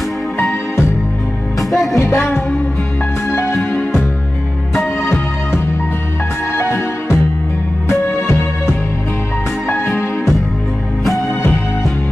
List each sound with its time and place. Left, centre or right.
1.6 s music: centre
6.6 s music: left
11.1 s music: centre